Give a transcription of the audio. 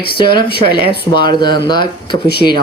İstiyorum. Şöyle su bardağında cappuccino.